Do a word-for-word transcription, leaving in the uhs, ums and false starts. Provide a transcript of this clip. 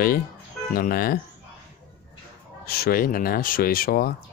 នរណា 谁 នរណា 谁说។